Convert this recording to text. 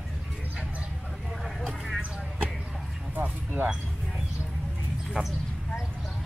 แล้วก็พริกเกลือ ครับ